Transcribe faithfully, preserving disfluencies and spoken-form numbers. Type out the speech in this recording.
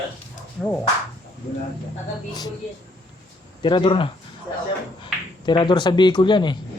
Oo. Taga Bicol yan. Tirador na. Tirador sa Bicol yan eh.